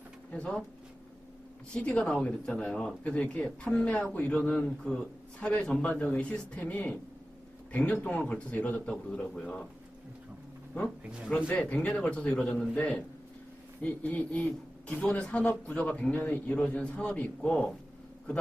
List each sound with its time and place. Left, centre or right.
0.3 s speech: centre
1.7 s a man's voice: centre
11.3 s a man's voice: left